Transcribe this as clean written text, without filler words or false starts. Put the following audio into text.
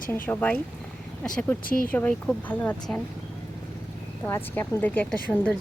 আছেন সবাই? আশা করছি সবাই খুব ভালো আছেন। তো আজকে আপনাদেরকে একটা সুন্দর